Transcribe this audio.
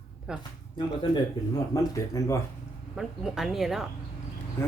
ค่ะ ยังบ่ทันได้เป็นหมดมันเป็ดแม่นบ่ มันอันนี้แล้ว